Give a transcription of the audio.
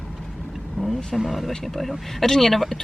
O, samolot właśnie pojechał. Znaczy nie, no.